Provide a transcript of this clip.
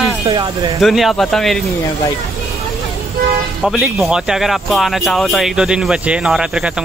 तो याद रहे। दुनिया पता मेरी नहीं है भाई। पब्लिक बहुत है, अगर आपको आना चाहो तो 1-2 दिन बचे, नवरात्र खत्म।